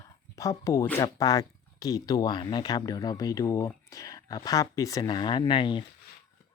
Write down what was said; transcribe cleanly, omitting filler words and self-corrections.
พ่อปู่จับปลากี่ตัวนะครับ เดี๋ยวเราไปดู ภาพปริศนาใน